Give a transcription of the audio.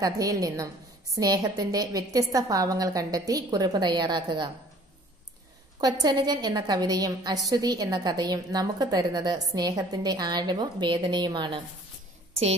കഥയിൽ നിന്നും സ്നേഹത്തിന്റെ വ്യത്യസ്ത ഭാവങ്ങൾ കണ്ടെത്തി കുറിപ്പ് തയ്യാറാക്കുക. കൊച്ചനുജൻ എന്ന കവിതയും അശ്വതി എന്ന കഥയും നമുക്ക് തരുന്നത് സ്നേഹത്തിന്റെ ആഴവും വേദനയുമാണ്.